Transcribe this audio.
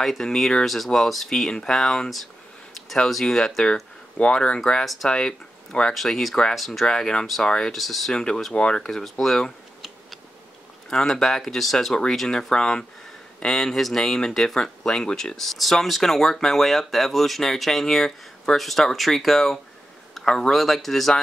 Height in meters as well as feet and pounds. Tells you that they're water and grass type, or actually he's grass and dragon, I'm sorry, I just assumed it was water because it was blue. And on the back it just says what region they're from and his name in different languages. So I'm just going to work my way up the evolutionary chain here. First we'll start with Treecko. I really like the design.